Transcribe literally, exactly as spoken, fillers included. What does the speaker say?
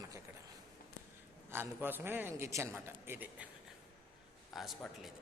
మనకి ఇక్కడ. అందుకోసమే ఇంక ఇచ్చానమాట. ఇది హాస్పిటల్ ఇది.